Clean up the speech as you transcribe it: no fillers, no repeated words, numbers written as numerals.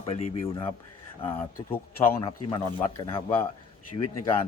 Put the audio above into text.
ไปรีวิวนะครับ ทุกๆช่องนะครับที่มานอนวัดกันนะครับ ว่าชีวิตในการ